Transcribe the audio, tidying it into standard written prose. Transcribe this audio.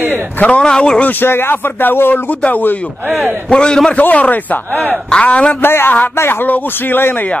Karoonaha wuxuu sheegay afar daawo oo lagu daaweeyo. Wuxuu yidhi marka u horraysa caano dhay aha dhagax loogu shiilaynaya.